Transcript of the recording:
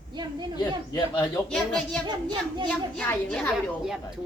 เยี่ยมดิหนู เยี่ยมเยี่ยมเออยก เยี่ยมเลยเยี่ยมเยี่ยมเยี่ยมเยี่ยม ถ่ายอย่างนี้ถ่ายวิดีโอ เยี่ยม